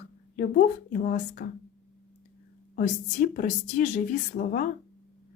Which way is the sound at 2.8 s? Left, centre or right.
Left.